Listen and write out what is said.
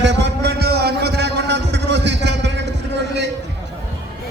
Department అనుమతి లేకుండా దొరికి వస్తే ఇచ్చేస్తారండి. దొరికి.